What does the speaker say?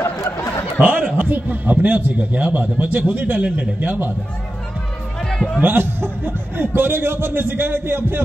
और सीखा। अपने आप सीखा, क्या बात है, बच्चे खुद ही टैलेंटेड है, क्या बात है। कोरियोग्राफर ने सिखाया कि अपने।